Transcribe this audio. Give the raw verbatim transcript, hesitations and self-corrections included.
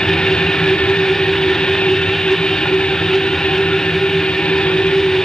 (no speech)